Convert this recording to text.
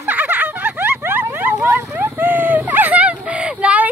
Nabi.